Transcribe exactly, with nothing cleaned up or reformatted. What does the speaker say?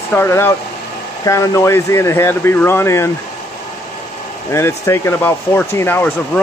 Started out kind of noisy and it had to be run in, and it's taken about fourteen hours of run.